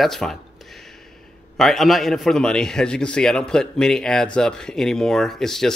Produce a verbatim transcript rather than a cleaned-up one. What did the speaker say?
That's fine. All right, I'm not in it for the money. As you can see, I don't put many ads up anymore. It's just